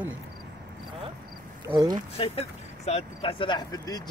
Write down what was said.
ها؟ إيه. تخيل ساعات تطلع سلاحف النينجا.